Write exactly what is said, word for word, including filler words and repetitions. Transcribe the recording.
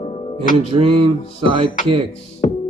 In a dream, side kicks.